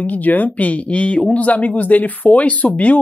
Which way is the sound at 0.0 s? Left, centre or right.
Left.